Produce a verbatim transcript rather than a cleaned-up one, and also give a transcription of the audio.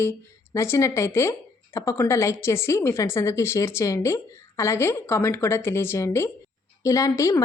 నచ్చినట్టయితే తప్పకుండా లైక్ చేసి మీ ఫ్రెండ్స్ అందరికీ షేర్ చేయండి. అలాగే కామెంట్ కూడా తెలియజేయండి. ఇలాంటి.